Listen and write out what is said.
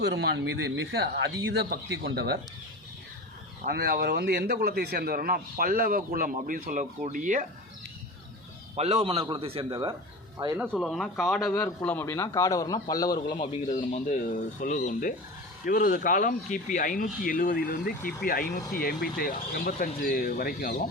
பெருமான் மீது மிக அதீத பக்தி கொண்டவர். அந்த அவர் வந்து எந்த குலத்தை சேர்ந்தவர்னா பல்லவ குலம் அப்படின்னு சொல்லக்கூடிய பல்லவ மன்னர் குலத்தை சேர்ந்தவர். அது என்ன சொல்லுவாங்கன்னா காடவர் குலம் அப்படின்னா காடவர்னா பல்லவர் குலம் அப்படிங்கிறது நம்ம வந்து சொல்வது உண்டு. இவரது காலம் கிபி 570 கிபி 585 வரைக்கும் ஆகும்.